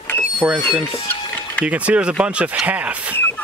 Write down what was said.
For instance, you can see there's a bunch of half.